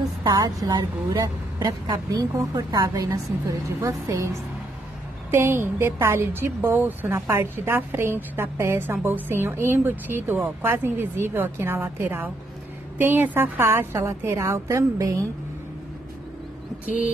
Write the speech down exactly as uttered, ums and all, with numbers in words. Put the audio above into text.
Tá? De largura, pra ficar bem confortável aí na cintura de vocês. Tem detalhe de bolso na parte da frente da peça, um bolsinho embutido, ó, quase invisível aqui na lateral. Tem essa faixa lateral também, que